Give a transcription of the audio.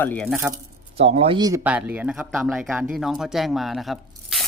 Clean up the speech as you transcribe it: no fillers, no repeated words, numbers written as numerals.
เหรียญนะครับ228เหรียญนะครับ ตามรายการที่น้องเขาแจ้งมานะครับ